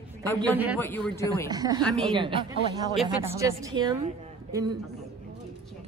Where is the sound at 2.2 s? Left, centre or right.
Centre.